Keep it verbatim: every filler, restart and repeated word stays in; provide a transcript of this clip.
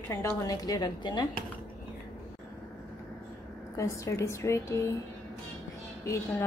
ठंडा होने के लिए रख देना है। Custard is ready. Eid.